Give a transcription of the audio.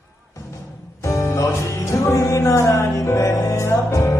너희 둘이 나란히 내 앞에.